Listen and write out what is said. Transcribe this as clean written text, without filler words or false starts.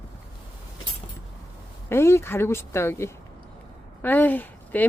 에이, 가리고 싶다 여기. 에이.